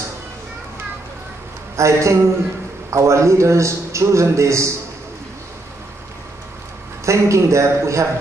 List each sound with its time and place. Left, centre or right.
1.8 s a man's voice: right
7.1 s a man's voice: right